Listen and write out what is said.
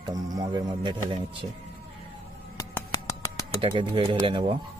একটা মগের মধ্যে ঢেলে নিচ্ছি, এটাকে ধুয়ে ঢেলে নেব।